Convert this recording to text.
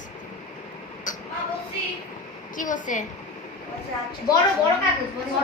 কি বলছে? বড় বড় কাগজ।